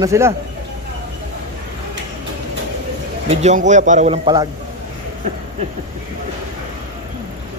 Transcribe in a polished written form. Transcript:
Na sila. Video ang kuya para walang palag.